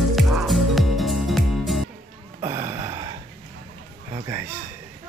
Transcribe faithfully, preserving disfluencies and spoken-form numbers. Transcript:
Ah. Oh guys.